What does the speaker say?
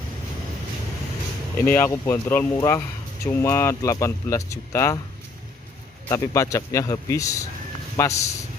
Ini aku bandrol murah cuma 18 juta, tapi pajaknya habis pas.